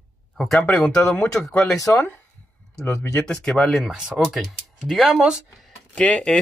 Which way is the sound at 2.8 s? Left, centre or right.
Left.